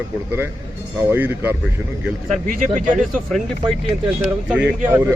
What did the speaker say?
ಕೊಡ್ತಾರೆ. ನಾವು ಐದು ಕಾರ್ಪೊರೇಷನ್ ಗೆಲ್ತೀವಿ. Sir, BJP JDS friendly fight ಅಂತ ಹೇಳ್ತಾರೆ. ಒಂದ್ಸಲ ನಿಮಗೆ. ಅವ್ರು.